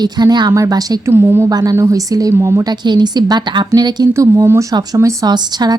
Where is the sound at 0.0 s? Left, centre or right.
Right.